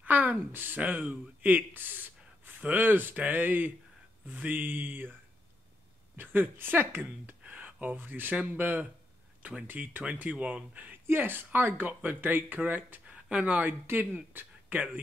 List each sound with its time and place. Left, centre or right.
0.0 s speech: right
6.1 s speech: right
9.7 s speech: right
11.1 s speech: right
13.0 s a sound: right
13.8 s speech: right